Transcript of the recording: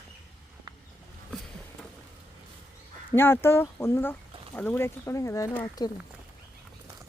ഞാൻ അടുത്തതോ ഒന്നതോ അതും കൂടി ആക്കിക്കോളെ, ഏതായാലും ആക്കിയല്ലേ.